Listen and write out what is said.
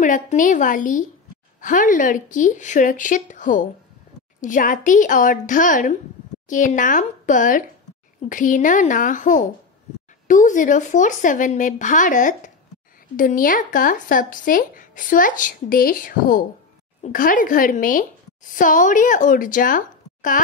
रखने वाली हर लड़की सुरक्षित हो। जाति और धर्म के नाम पर घृणा ना हो। 2047 में भारत दुनिया का सबसे स्वच्छ देश हो। घर घर में सौर ऊर्जा का।